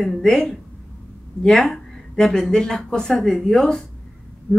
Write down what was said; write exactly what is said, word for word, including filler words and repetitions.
Aprender, ¿ya? De aprender las cosas de Dios.